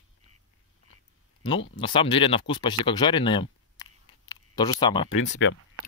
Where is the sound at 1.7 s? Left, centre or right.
Centre.